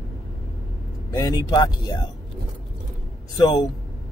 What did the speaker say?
Manny Pacquiao. So,